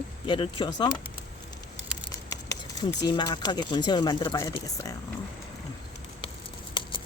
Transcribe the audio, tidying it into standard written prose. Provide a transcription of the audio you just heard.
얘를 키워서 큼지막하게 군생을 만들어 봐야 되겠어요.